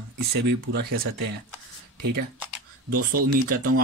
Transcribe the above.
इससे भी पूरा खेल सकते हैं। ठीक है दोस्तों, उम्मीद करता हूँ।